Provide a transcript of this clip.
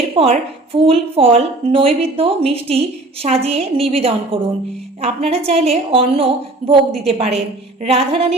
এরপর ফুল, ফল, নৈবেদ্য, মিষ্টি সাজিয়ে নিবেদন করুন। আপনারা চাইলে অন্ন ভোগ দিতে পারেন। রাধারানীর।